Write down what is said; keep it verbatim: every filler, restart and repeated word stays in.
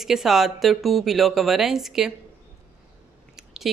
इसके साथ to pillow cover हैं इसके। ठीक।